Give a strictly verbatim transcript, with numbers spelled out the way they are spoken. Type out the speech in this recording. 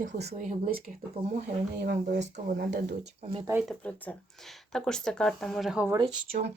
У своїх близьких допомоги, вони її вам обов'язково нададуть. Пам'ятайте про це. Також ця карта може говорити, що